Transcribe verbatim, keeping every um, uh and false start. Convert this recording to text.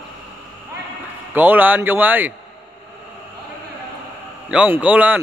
Cố lên Trung ơi. Trung cố lên.